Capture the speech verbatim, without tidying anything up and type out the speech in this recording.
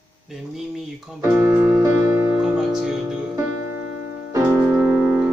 Then mi, mi, you come back, come back to your do.